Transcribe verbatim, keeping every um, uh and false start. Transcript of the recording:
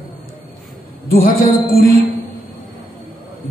দু হাজার কুড়ি।